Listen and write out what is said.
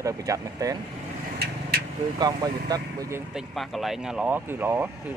ត្រូវប្រយ័ត្នមែនទែនគឺកង់3វាទឹកបើយើងទិញប៉ះកន្លែងណាល្អគឺល្អគឺ។